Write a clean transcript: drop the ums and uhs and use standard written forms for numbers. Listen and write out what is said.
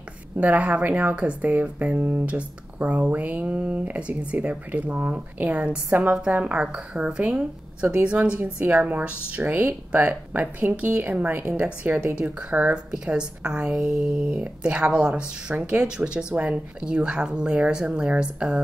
That I have right now because they've been just growing. As you can see, they're pretty long, and some of them are curving. So these ones you can see are more straight, but my pinky and my index here, they do curve because they have a lot of shrinkage, which is when you have layers and layers of